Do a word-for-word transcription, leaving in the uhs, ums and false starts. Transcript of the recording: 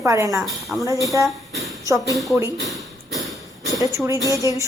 পারে না। আমরা যেটা চপিং করি, সেটা ছুরি দিয়ে যে।